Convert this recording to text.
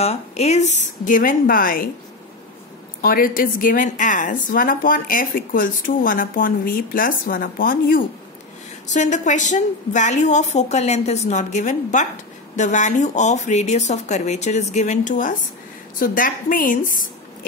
Is given by, or it is given as 1 upon f equals to 1 upon v plus 1 upon u. So in the question, value of focal length is not given, but the value of radius of curvature is given to us. So that means